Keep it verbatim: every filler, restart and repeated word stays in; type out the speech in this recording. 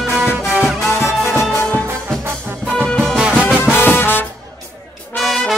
(no speech)